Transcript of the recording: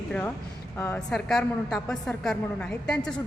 मित्र सरकार म्हणून, तापस सरकार म्हणून आहेत, त्यांचंसुद्धा.